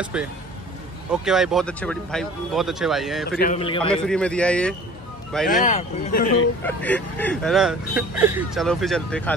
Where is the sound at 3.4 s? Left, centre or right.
Left.